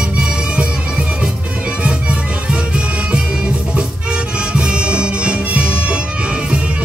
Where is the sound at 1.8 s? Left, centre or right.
Right.